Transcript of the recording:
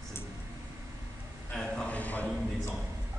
Par les trois lignes d'exemple.